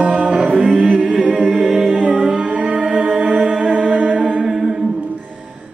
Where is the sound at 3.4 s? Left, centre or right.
Right.